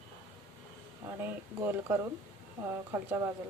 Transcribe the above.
आणि गोल करून खालच्या बाजूला.